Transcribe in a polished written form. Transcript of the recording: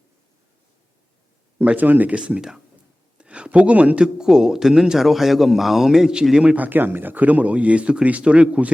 말씀을 맺겠습니다. 복음은 듣고 듣는 자로 하여금 마음의 찔림을 받게 합니다. 그러므로 예수 그리스도를 구세